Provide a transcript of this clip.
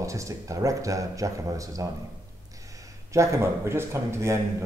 Artistic Director, Giacomo Sozzani. Giacomo, we're just coming to the end